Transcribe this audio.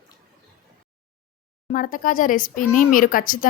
మడత కాజా రెసిపీని మీరు ఖచ్చితంగా.